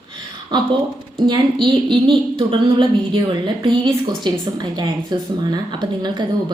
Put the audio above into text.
അപ്പോൾ ഞാൻ ഇനി തുടർന്നുള്ള വീഡിയോകളിൽ പ്രീവിയസ് ക്വസ്റ്റ്യൻസും അതിന്റെ ആൻസേഴ്സുമാണ്. അപ്പോൾ നിങ്ങൾക്കത്.